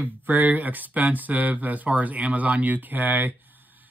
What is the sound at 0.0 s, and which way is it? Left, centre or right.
Speech, right.